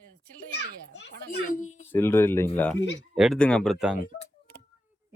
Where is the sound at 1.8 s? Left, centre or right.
Centre.